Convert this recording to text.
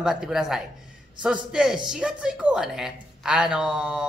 張ってください。そして4月以降はね、